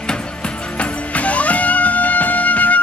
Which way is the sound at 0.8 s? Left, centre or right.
Left.